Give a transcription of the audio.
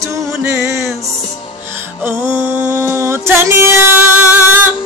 تونس. أوه تانية.